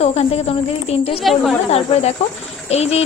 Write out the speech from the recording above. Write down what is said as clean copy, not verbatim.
তো ওখান থেকে তনুদিদি তিনটে স্টোল নিল। তারপরে দেখো এই যে।